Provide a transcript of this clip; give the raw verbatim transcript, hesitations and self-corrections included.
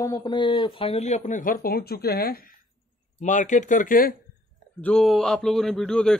हम अपने फाइनली अपने घर पहुंच चुके हैं मार्केट करके। जो आप लोगों ने वीडियो देख।